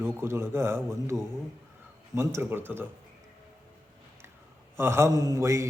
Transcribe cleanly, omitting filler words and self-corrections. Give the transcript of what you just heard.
ಶ್ಲೋಕದೊಳಗೆ ಒಂದು ಮಂತ್ರ ಬರ್ತದೆ. ಅಹಂ ವೈ.